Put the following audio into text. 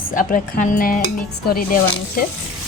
આપણે ખાંડને મિક્સ કરી દેવાનું છે.